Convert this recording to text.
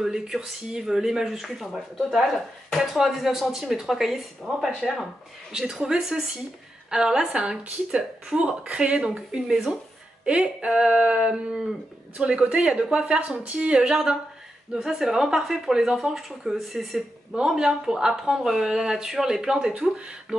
Les cursives, les majuscules, enfin bref, total. 99 centimes les 3 cahiers, c'est vraiment pas cher. J'ai trouvé ceci. Alors là, c'est un kit pour créer donc une maison. Et sur les côtés, il y a de quoi faire son petit jardin. Donc ça, c'est vraiment parfait pour les enfants. Je trouve que c'est vraiment bien pour apprendre la nature, les plantes et tout.